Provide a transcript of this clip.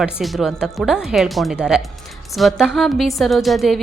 ಪಡಿಸಿದ್ರು ಅಂತ ಕೂಡ ಹೇಳ್ಕೊಂಡಿದ್ದಾರೆ. ಸ್ವತಃ ಬಿ ಸರೋಜಾದೇವಿ.